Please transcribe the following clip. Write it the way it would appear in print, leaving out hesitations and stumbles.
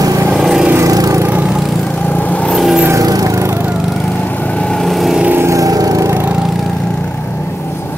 (no speech)